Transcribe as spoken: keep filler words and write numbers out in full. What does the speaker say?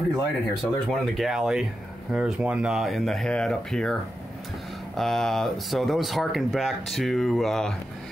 Pretty light in here. So there's one in the galley. There's one uh, in the head up here. Uh, so those harken back to uh,